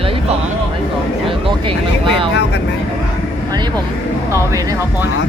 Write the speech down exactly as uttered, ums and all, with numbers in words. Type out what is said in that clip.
ร้อยยี่สิบสอง ตัวเก่ง อันนี้ ของเรา weight เท่ากันไหม อันนี้ผมต่อ weight ให้เขาปอนด์หนึ่ง